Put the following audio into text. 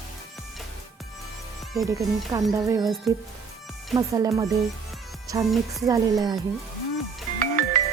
या ठिकाणी कांदा व्यवस्थित मसाल्यामध्ये छान मिक्स झालेला आहे.